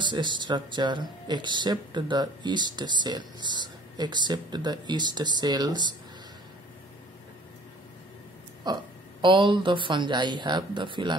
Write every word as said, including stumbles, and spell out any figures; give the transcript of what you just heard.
Structure except the yeast cells. Except the yeast cells, uh, all the fungi have the filamentous.